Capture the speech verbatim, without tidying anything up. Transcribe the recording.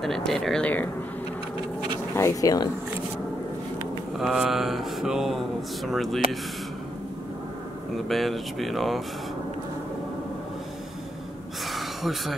Than it did earlier. How are you feeling? I feel some relief from the bandage being off. Looks like